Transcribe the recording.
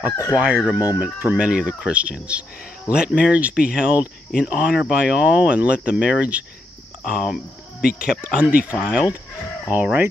A quieter moment for many of the Christians. Let marriage be held in honor by all, and let the marriage be kept undefiled. All right.